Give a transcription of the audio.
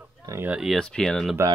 And you got ESPN in the back.